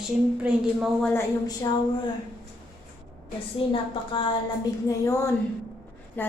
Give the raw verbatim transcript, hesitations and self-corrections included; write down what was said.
Siyempre, hindi mawala yung shower. Kasi napakalamig ngayon.